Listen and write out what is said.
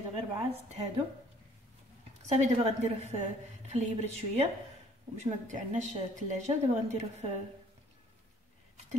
غير 4 زدت هادو. صافي دابا غنديروه في، نخليه يبرد شوية باش ما تعناش الثلاجة. دابا غنديروه في.